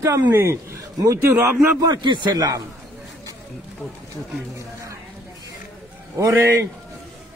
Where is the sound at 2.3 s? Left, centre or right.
Right.